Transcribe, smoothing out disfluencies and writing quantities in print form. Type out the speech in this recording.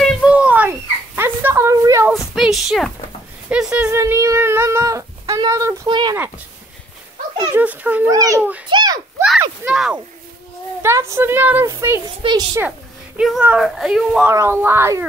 Boy! That's not a real spaceship. This isn't even another planet. Okay. I'm just trying to run away. 3, 2, 1. No! That's another fake spaceship. You are a liar.